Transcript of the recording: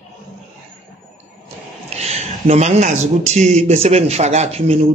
Noma ngingazi ukuthi bese bengifaka phi mina.